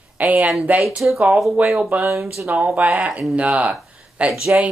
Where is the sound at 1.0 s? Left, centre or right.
Centre.